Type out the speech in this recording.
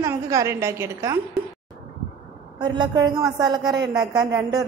നമുക്ക് കറി ഉണ്ടാക്കിയെടുക്കാം. ഉരുളക്കിഴങ്ങ് മസാലക്കറി ഉണ്ടാക്കാൻ 2.